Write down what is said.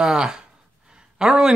I don't really